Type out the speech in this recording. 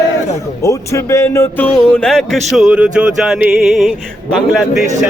উঠবে নতুন এক সূর্য জানি বাংলাদেশ।